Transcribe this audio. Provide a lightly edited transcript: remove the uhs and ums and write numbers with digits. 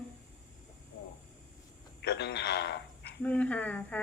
ก็ 15 15 ค่